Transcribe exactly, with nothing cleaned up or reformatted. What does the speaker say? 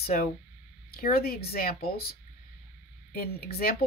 So here are the examples. In example